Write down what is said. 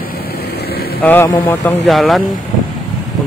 Memotong jalan.